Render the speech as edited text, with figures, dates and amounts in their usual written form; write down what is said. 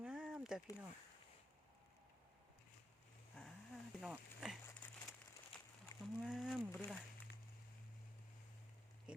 งามจ้ะพี่น้อง พี่น้อง งามๆ เบิ่งล่ะ เห็